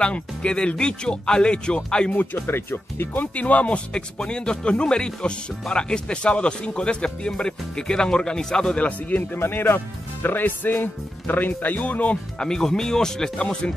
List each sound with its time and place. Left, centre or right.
0.0 s speech: left
2.1 s speech: left
3.3 s speech: left
8.8 s speech: left
9.4 s speech: left
12.4 s speech: centre